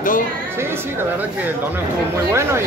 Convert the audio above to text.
Todo. Sí, la verdad que el torneo estuvo muy bueno.